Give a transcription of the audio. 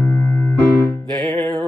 There.